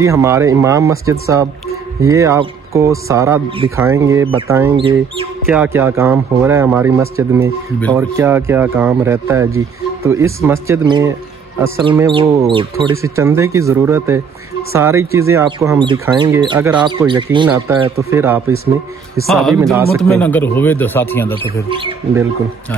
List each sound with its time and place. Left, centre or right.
0.0 s a man's voice: centre
5.5 s a man's voice: centre
21.6 s a man's voice: centre